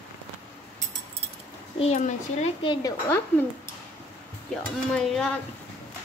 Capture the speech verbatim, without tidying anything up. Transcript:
Bây giờ mình sẽ lấy cây đũa mình trộn mì lên.